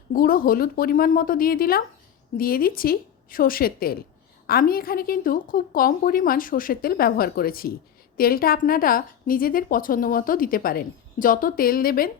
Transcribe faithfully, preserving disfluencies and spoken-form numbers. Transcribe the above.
গুঁড়ো হলুদ পরিমাণ মতো দিয়ে দিলাম। দিয়ে দিচ্ছি সর্ষের তেল। আমি এখানে কিন্তু খুব কম পরিমাণ সর্ষের তেল ব্যবহার করেছি। তেলটা আপনারা নিজেদের পছন্দ মতো দিতে পারেন। যত তেল দেবেন।